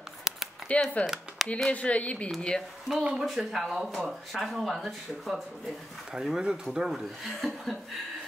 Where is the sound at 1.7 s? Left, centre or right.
Left.